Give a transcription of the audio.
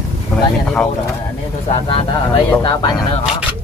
បាញ់អានេះអានេះទៅស្អាតស្អាតដល់ឥឡូវតើបាញ់អានោះអត់?